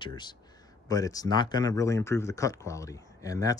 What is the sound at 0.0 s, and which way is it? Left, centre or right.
Speech, centre.